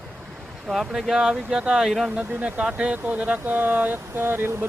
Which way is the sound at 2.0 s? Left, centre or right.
Centre.